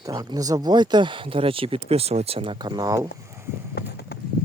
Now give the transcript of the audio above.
Так, не забувайте, до речі, підписуватися на канал.